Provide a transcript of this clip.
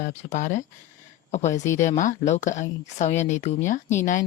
ဖြစ်ပါတယ်။အဖွဲ့အစည်းထဲမှာလုပ်ကိုင်ဆောင်ရွက်နေသူများညှိနှိုင်း။